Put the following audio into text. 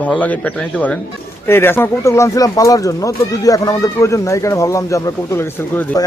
ভালো লাগে পেটটা নিতে পারেন। এই রেশমা কবুতরগুলো আনছিলাম পালার জন্য, তো যদি এখন আমাদের প্রয়োজন নাই, কারণে ভাবলাম যে আমরা কবুতরগুলোকে সেল করে দিই।